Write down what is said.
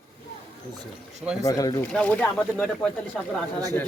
না, ওটা আমাদের 9:45 আপনারা আসার আগে।